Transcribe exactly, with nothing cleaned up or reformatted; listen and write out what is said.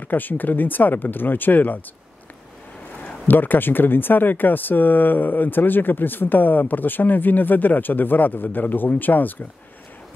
Ca și încredințare pentru noi ceilalți. Doar ca și încredințare, ca să înțelegem că prin Sfânta Împărtășanie vine vederea cea adevărată, vederea duhovnicească.